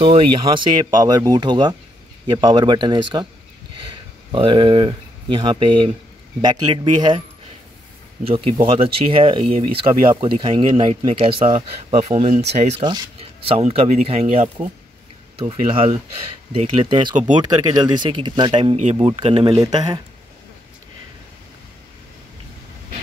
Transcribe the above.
तो यहाँ से पावर बूट होगा, ये पावर बटन है इसका। और यहाँ पे बैकलिट भी है जो कि बहुत अच्छी है। ये भी, इसका भी आपको दिखाएंगे नाइट में कैसा परफॉर्मेंस है इसका, साउंड का भी दिखाएंगे आपको। तो फ़िलहाल देख लेते हैं इसको बूट करके जल्दी से कि कितना टाइम ये बूट करने में लेता है।